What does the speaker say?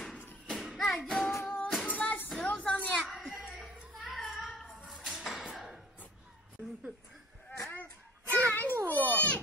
那就走到石头上面。这不。